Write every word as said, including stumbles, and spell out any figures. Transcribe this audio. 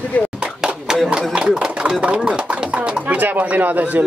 बिचा बस्दैन अध्यक्ष।